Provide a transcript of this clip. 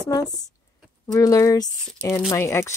Christmas, rulers, and my extra.